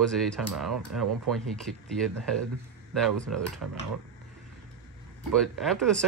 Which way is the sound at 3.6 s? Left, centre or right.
Right.